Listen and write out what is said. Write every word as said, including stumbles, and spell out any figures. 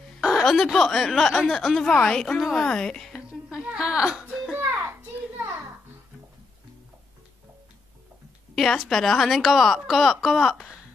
On the bottom, like on the on the right, on the right. I don't know how. Do that, do that. Yeah, that's better. And then go up, go up, go up.